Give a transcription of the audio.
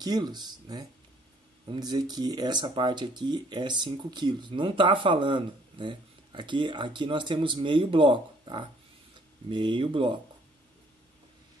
Quilos, né? Vamos dizer que essa parte aqui é 5 quilos. Não está falando, né? Aqui nós temos meio bloco, tá? Meio bloco.